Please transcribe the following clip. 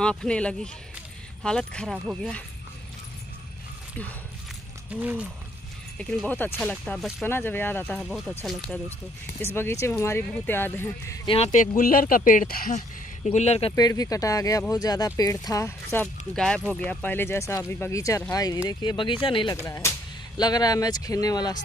हाँफने लगी, हालत ख़राब हो गया। लेकिन बहुत अच्छा लगता है, बचपना जब याद आता है बहुत अच्छा लगता है दोस्तों। इस बगीचे में हमारी बहुत याद है। यहाँ पे एक गुल्लर का पेड़ था, गुल्लर का पेड़ भी कटा गया, बहुत ज़्यादा पेड़ था, सब गायब हो गया। पहले जैसा अभी बगीचा रहा ही नहीं। देखिए बगीचा नहीं लग रहा है, लग रहा है मैच खेलने वाला।